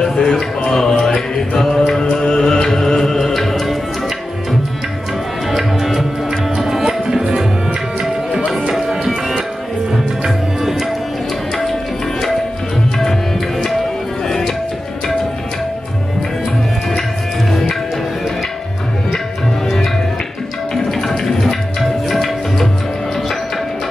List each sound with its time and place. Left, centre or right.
0.0 s music: left; by 3.7 s centre
5.5 s tabla: centre
6.5 s music: centre
8.7 s music: centre
10.2 s tabla: centre
14.2 s music: centre
17.5 s music: centre
20.7 s music: centre
22.1 s music: centre